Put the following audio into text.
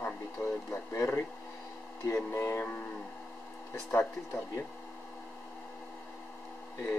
Ámbito del BlackBerry. Tiene, es táctil también.